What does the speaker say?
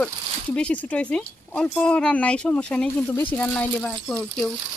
একটু বেশি ছোটো হয়েছে, অল্প রান্নায় সমস্যা নেই, কিন্তু বেশি রান্না হইলে বা কেউ।